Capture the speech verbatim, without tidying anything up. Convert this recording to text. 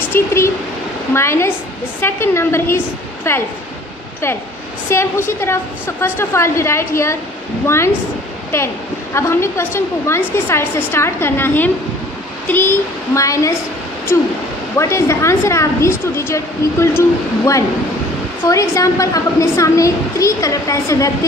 Sixty three minus the second number is twelve twelve. Same उसी तरह first of all we write here ones ten. अब हमने question को once के side से start करना है। Three minus two, what is the answer of this two digit? Equal to one. For example, आप अपने सामने three colour pencil रखते।